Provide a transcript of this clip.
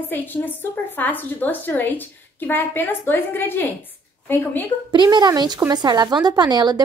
Receitinha super fácil de doce de leite, que vai apenas dois ingredientes. Vem comigo? Primeiramente, começar lavando a panela.